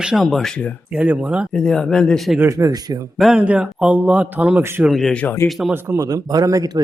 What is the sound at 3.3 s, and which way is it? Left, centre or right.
Speech, centre.